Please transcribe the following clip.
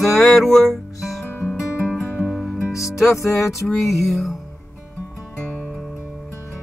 That works, stuff that's real.